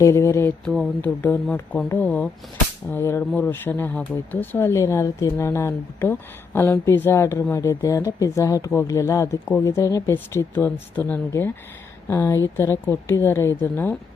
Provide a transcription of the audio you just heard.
Delivery ಆಯಿತು. ಅವ್ನು ದೊಡ್ಡವನು ಮಾಡಿಕೊಂಡು 2-3 ವರ್ಷನೇ ಆಗೋಯ್ತು. ಸೊ ಅಲ್ಲಿ ಏನಾದ್ರು ತಿನ್ನೋಣ ಅಂದ್ಬಿಟ್ಟು ಅಲ್ಲೊಂದು ಪಿಜ್ಜಾ ಆರ್ಡ್ರ್ ಮಾಡಿದ್ದೆ. ಅಂದರೆ ಪಿಜ್ಜಾ ಹಟ್ಗೆ ಹೋಗಲಿಲ್ಲ, ಅದಕ್ಕೆ ಹೋಗಿದ್ರೇ ಬೆಸ್ಟ್ ಇತ್ತು ಅನಿಸ್ತು ನನಗೆ. ಈ ಥರ ಕೊಟ್ಟಿದ್ದಾರೆ ಇದನ್ನು.